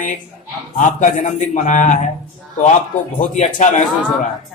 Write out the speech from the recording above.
आपका जन्मदिन मनाया है तो आपको बहुत ही अच्छा महसूस हो रहा है।